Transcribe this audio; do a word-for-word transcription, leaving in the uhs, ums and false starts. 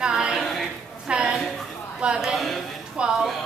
Nine, ten, eleven, twelve.